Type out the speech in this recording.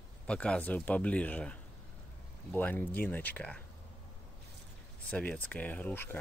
Показываю поближе. Блондиночка. Советская игрушка.